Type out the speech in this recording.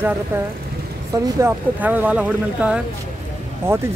रुपये है। सभी पे आपको फाइबर वाला हुड मिलता है, बहुत ही।